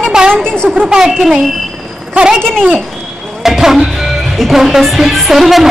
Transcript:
बाळंतीण सुखरूप आहेत की नाही? खरं की नाही? प्रथम इथे उपस्थित सर्व.